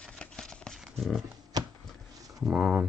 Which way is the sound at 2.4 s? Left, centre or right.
Right.